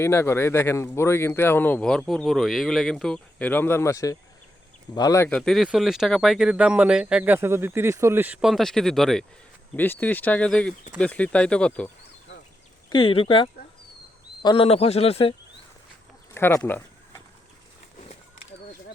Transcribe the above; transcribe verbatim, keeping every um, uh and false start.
ই না করে। এই দেখেন বড়ই কিন্তু এখনো ভরপুর বড়ই, এগুলো কিন্তু এই রমজান মাসে ভালো একটা তিরিশ চল্লিশ টাকা পাইকারির দাম, মানে এক গাছে যদি তিরিশ চল্লিশ পঞ্চাশ কেজি ধরে বিশ তিরিশ টাকা দিয়ে বেচলি তাই তো কত কি রুকা, অন্যান্য ফসলের চেয়ে খারাপ না।